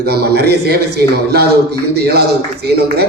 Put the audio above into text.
நம்ம நிறைய சேவை செய்யணும், இல்லாதவருக்கு இருந்து இயலாதவருக்கு செய்யணுங்கிற.